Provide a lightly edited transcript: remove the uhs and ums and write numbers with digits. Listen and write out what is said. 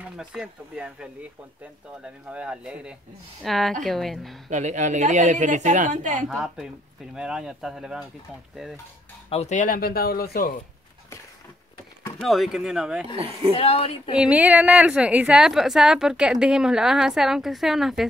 Me siento bien feliz, contento, a la misma vez alegre. Ah, qué bueno. La alegría de felicidad. Ajá, primer año está celebrando aquí con ustedes. ¿A usted ya le han vendado los ojos? No, vi que ni una vez. Pero ahorita. Y mira, Nelson, ¿y sabe por qué dijimos la vas a hacer aunque sea una fiesta?